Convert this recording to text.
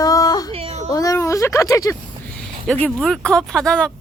오늘 무슨 컨텐츠? 여기 물컵 받아놓.